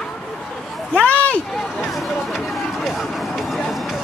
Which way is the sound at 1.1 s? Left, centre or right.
Left.